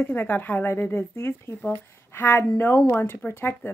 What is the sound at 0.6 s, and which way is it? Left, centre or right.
A woman's voice, left.